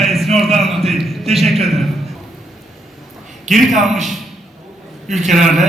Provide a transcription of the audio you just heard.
Hikayesini orada anlatayım. Teşekkür ederim. Geri kalmış ülkelerle.